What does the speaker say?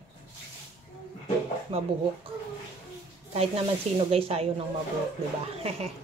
Mabuhok. Kahit naman sino guys, ayaw ng mabuhok, diba?